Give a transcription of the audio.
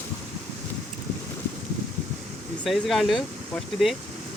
ఈ సైజు గాళ్ళు ఫస్ట్ది.